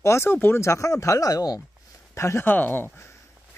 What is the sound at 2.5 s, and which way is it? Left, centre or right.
Speech, left.